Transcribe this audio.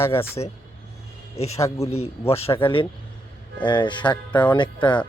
শাক আছে, এই শাকগুলি বর্ষাকালীন শাকটা অনেকটা।